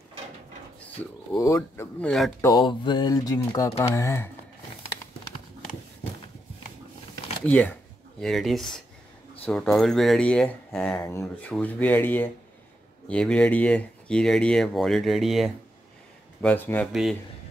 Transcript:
सो मेरा towel gym का कहाँ है? ये रेडी। सो टॉवेल भी रेडी है एंड शूज़ भी रेडी है, ये भी रेडी है, की रेडी है, वॉलेट रेडी है। बस मैं अभी।